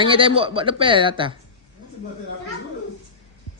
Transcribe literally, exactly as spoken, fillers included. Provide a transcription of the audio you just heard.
Jangan tembok buat depan atas.